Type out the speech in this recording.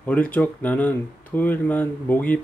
어릴 적 나는 토요일만 목이.